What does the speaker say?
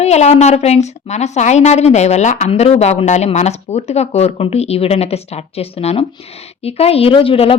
ఎలా ఉన్నారు ఫ్రెండ్స్? మన సాయినాథుని దయ వల్ల అందరూ బాగుండాలి మనస్ఫూర్తిగా కోరుకుంటూ ఈ వీడియోని అయితే స్టార్ట్ చేస్తున్నాను. ఇక ఈ రోజు వీడియోలో